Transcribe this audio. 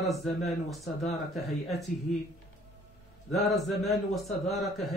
الزمان واستدار كهيئته، دار الزمان واستدار.